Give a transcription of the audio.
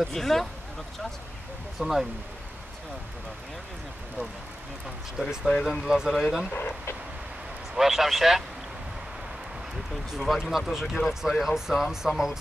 Ile? Rok czasu? Co najmniej. Co ja poradzę? Ja nic nie poradzę. Dobrze. Wie pan co? 401 dla 01. Zgłaszam się. Z uwagi na to, że kierowca jechał sam, samochód.